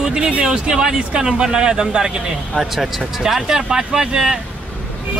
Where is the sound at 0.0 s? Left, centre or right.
Centre.